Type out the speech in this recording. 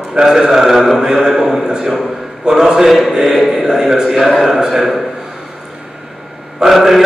Gracias a los medios de comunicación, conoce de la diversidad de la reserva. Para terminar,